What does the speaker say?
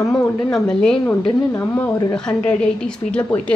நம்ம உண்டு நம்ம லேன் உண்டுன்னு நம்ம ஒரு 180 ஸ்பீடில் போயிட்டே.